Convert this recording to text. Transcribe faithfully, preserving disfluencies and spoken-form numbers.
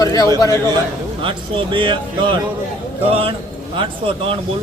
આઠસો બે ત્રણ ત્રણ આઠસો ત્રણ બોલો.